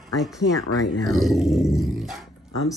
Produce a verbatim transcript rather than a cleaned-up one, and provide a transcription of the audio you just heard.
I can't right now. I'm